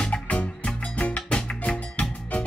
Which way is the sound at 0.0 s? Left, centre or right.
Left.